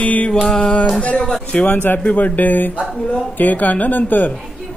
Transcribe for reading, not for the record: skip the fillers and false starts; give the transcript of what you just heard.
Shivansh, Shivansh, happy birthday. Cake आण नंतर.